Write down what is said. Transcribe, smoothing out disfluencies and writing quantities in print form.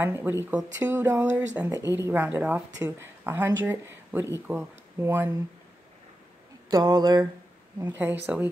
Would equal $2, and the 80 rounded off to 100 would equal $1. Okay, so we